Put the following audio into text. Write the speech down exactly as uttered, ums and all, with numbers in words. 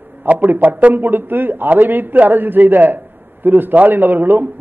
அப்படி பட்டம் கொடுத்து அதை வைத்து அரசியல் செய்த திரு ஸ்டாலின் அவர்களும்.